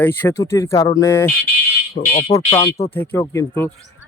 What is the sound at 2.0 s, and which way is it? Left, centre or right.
Speech, left.